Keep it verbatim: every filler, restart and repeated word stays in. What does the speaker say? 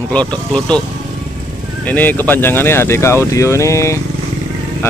Kluthuk-kluthuk. Ini kepanjangannya H D K Audio ini.